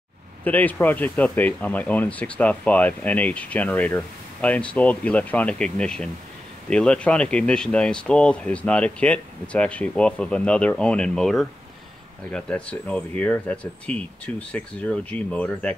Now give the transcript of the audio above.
Today's project update on my Onan 6.5 NH generator. I installed electronic ignition. The electronic ignition that I installed is not a kit. It's actually off of another Onan motor. I got that sitting over here. That's a T260G motor. That